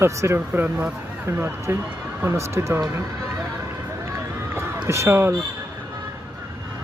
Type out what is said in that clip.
তাফসিরুল কোরআন মাহফিল অনুষ্ঠিত হবে। বিশাল।